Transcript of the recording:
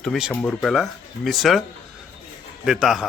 तुम्ही 100 रुपयाला मिसळ देता आहात.